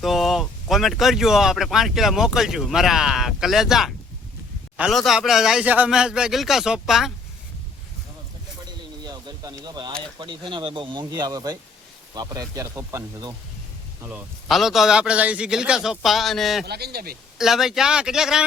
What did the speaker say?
તો કોમેન્ટ કરજો, આપણે 5 કિલો મોકલશું મારા કલેજા. હાલો, તો આપણે જાય છે મહેશભાઈ ગિલકા સોપા. કેટલી પડી લઈને આવો ગલકાની? જો ભાઈ, આ એક પડી છે ને ભાઈ, બહુ મોંઘી આવે ભાઈ, તો આપણે અત્યારે સોંપવાની છે. જો, હાલો. હાલો, તો હવે આપણે જઈએ છીએ ગિલકા સોપા અને ઓલા કેમ ભાઈ? એટલે ભાઈ, ક્યાં કેટલા ગ્રામ?